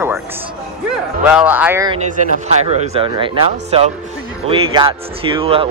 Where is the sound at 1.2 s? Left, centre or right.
Centre.